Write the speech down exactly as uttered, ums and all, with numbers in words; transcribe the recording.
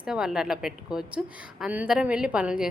వాళ్ళు అట్లా పెట్టుకోవచ్చు. అందరం వెళ్ళి పనులు.